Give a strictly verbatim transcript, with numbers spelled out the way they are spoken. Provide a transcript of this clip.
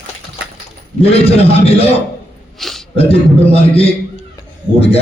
మేము ఇచ్చిన హామీలో ప్రతి కుటుంబానికి మూడు.